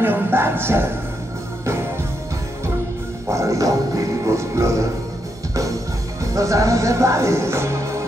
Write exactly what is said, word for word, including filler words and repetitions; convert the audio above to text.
Your mansion. While young people's blood, those out of their bodies.